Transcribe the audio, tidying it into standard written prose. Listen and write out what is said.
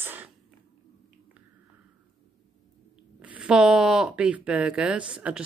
4 beef burgers. I just